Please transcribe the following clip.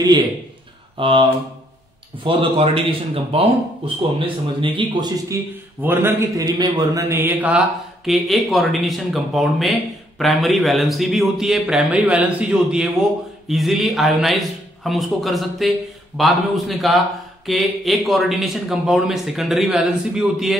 है for the coordination compound, उसको हमने समझने की कोशिश की। वर्नर की थ्योरी में वर्नर ने यह कहा कि एक कोऑर्डिनेशन कंपाउंड में प्राइमरी वैलेंसी भी होती है। प्राइमरी वैलेंसी जो होती है वो इजीली आयोनाइज हम उसको कर सकते। बाद में उसने कहा कि एक कोऑर्डिनेशन कंपाउंड में सेकेंडरी वैलेंसी भी होती है।